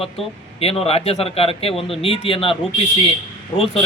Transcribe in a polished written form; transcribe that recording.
ಮತ್ತು ಏನು ರಾಜ್ಯ ಸರ್ಕಾರಕ್ಕೆ ಒಂದು ನೀತಿಯನ್ನು ರೂಪಿಸಿ ರೂಲ್ಸ್.